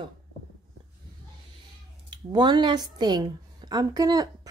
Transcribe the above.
One last thing. I'm gonna